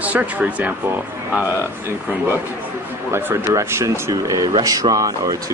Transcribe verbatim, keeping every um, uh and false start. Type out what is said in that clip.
Search, for example, uh, in Chromebook, like for a direction to a restaurant or to